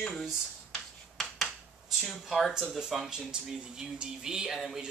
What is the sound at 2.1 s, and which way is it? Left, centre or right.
Speech, centre.